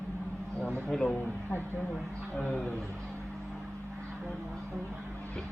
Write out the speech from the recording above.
ไม่ค่อยลง เออ